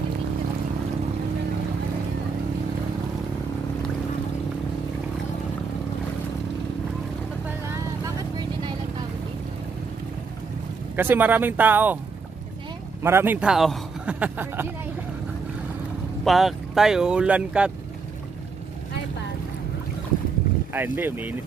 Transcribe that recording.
Ito pala. Bakit Virgin Island tawag dito? Kasi maraming tao. Kasi? Maraming tao. Virgin Island. Paktay, uulan kat. Ay, pa. Ay, hindi. Umiinit.